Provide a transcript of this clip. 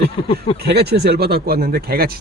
개가 짖어서 열받아갖고 왔는데 개가.